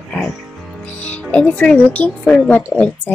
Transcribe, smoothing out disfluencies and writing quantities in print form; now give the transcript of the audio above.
eye. And if you're looking for what oil